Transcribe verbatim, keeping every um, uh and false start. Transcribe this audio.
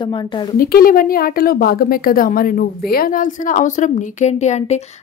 అంటాడు. నిఖిల్ ఇవన్నీ ఆటలో భాగమే కదా, మరి నువ్వే అనాల్సిన అవసరం నీకేంటి అంటే.